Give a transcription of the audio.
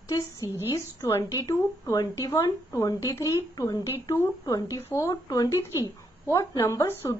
This series 22, 21, 23, 22, 24, 23. What number should